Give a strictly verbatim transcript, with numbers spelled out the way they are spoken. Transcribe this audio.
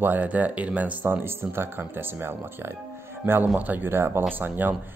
Barədə Ermənistan İstintaq Komitəsi məlumat yayıb. Məlumata görə Balasanyan